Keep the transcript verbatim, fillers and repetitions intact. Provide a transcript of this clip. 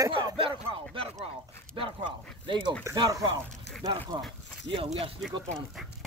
Crawl, better crawl, better crawl, better crawl. There you go. Better crawl, better crawl. Yeah, we gotta sneak up on him.